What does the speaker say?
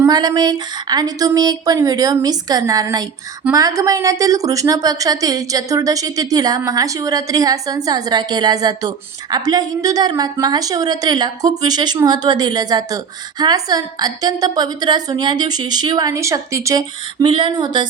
तुम्हाला मिळेल आणि तुम्ही एक पण व्हिडिओ मिस करणार नाही. माघ महिन्यातील कृष्ण पक्षातील चतुर्दशी तिथीला महाशिवरात्री हा सण साजरा केला जातो. आपल्या हिंदू धर्मात महाशिवरात्रीला खूप विशेष महत्त्व दिलं जातं. हा सण अत्यंत पवित्र असून या दिवशी शिव आणि शक्तीचे मिलन होत.